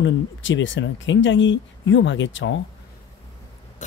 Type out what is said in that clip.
집에서는 굉장히 위험하겠죠.